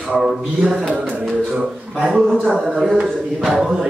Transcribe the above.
Bia kha na rel cu Bible ho caan na rel cu mi Bible na.